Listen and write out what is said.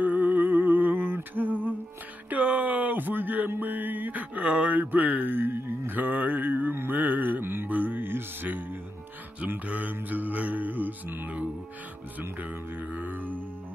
Don't forget me, I beg, I remember you said. Sometimes it lasts, no, sometimes it hurts.